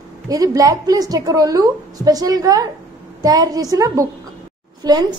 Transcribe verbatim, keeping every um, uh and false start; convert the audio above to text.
ఇది black play sticker వాళ్ళు స్పెషల్గా తయారు చేసిన బుక్ ఫ్రెండ్స్.